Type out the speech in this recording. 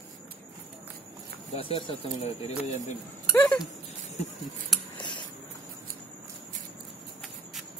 10 वर्ष समझ तेरे हो जानते।